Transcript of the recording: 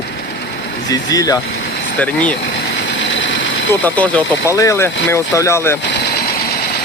Зізіля, стерні. Тут теж ото палили, ми оставляли.